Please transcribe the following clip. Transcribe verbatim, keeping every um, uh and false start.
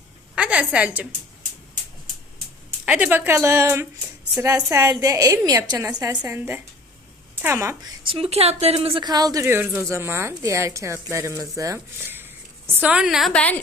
Hadi Aselcim. Hadi bakalım. Sıra Asel'de. Ev mi yapacaksın Asel sen de? Tamam. Şimdi bu kağıtlarımızı kaldırıyoruz o zaman. Diğer kağıtlarımızı. Sonra ben